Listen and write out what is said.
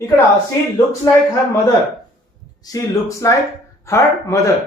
ఇక్కడ she looks like her mother. She looks like her mother.